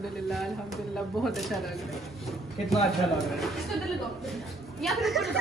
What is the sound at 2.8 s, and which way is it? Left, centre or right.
Speech, centre.